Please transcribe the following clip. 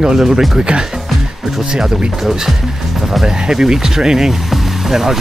Go a little bit quicker, but we'll see how the week goes. If I've had a heavy week's training, then I'll